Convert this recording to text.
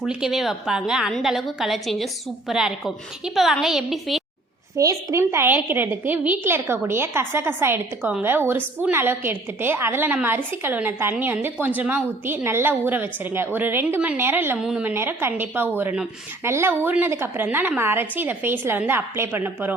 குளிக்கவே வைப்பாங்க. அந்த அளவுக்கு கலர் சேஞ்சஸ் சூப்பராக இருக்கும். இப்போ வாங்க எப்படி ஃபேஸ் க்ரீம் தயாரிக்கிறதுக்கு வீட்டில் இருக்கக்கூடிய கசகசா எடுத்துக்கோங்க. ஒரு ஸ்பூன் அளவுக்கு எடுத்துகிட்டு அதில் நம்ம அரிசி கழுவுன தண்ணி வந்து கொஞ்சமாக ஊற்றி நல்லா ஊற வச்சுருங்க. ஒரு 2 மணி நேரம் இல்லை 3 மணி நேரம் கண்டிப்பாக ஊறணும். நல்லா ஊறினதுக்கப்புறம் தான் நம்ம அரைச்சி இதை ஃபேஸில் வந்து அப்ளை பண்ண போகிறோம்.